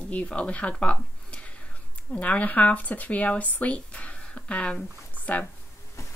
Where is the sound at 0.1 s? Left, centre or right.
Centre.